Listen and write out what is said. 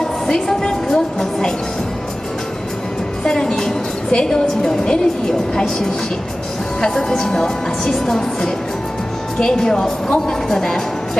水素タンクを搭載。さらに制動時のエネルギーを回収し、加速時のアシストをする軽量コンパクトな。